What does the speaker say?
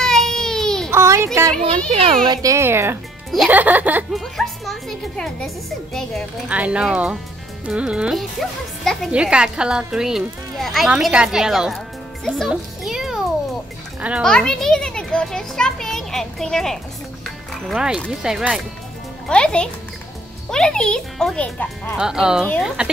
Oh, you got one too right there. Yeah. Look how small this is compared to this. This is bigger. Way I bigger. Know. I still have stuff in here. You got color green. Yeah. Mommy got yellow. This is so cute. I know. Barbie needed to go to shopping and clean her hands. Right, you said right. What is it? What are these? Okay, got that. Uh-oh. I think.